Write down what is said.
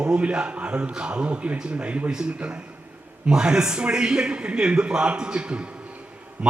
ഷോറൂമില ആടെ ഒരു കാറ് നോക്കി വെച്ചിട്ടുണ്ട്, അതിന് പൈസ കിട്ടണേ. മനസ്സിവിടെ ഇല്ലെങ്കിൽ പിന്നെ എന്ത് പ്രാർത്ഥിച്ചിട്ട്?